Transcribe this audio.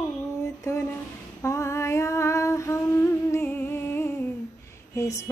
तो न पाया हमने इस।